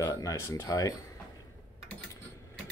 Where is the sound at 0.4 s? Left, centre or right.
Left.